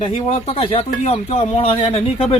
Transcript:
નહીં ઓળખતો કે શેતુજી આમ ચો મોણસ એને નહીં ખબર.